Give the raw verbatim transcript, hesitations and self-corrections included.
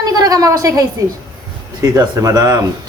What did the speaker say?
করে আমার বাসায় খাইছিস। ঠিক আছে ম্যাডাম।